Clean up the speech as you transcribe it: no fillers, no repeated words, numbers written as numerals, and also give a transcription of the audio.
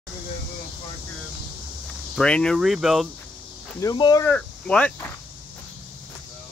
Brand new rebuild. New motor. What?